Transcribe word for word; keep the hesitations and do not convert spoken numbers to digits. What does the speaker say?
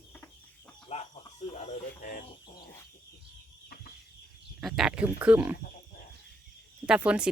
ลาดฮอตเสื้อเลยได้แทน อากาศครึมๆแต่ฝนสิ